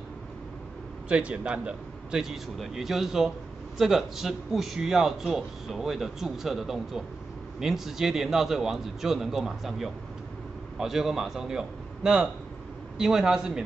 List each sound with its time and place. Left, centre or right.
1.0 s a man's voice: centre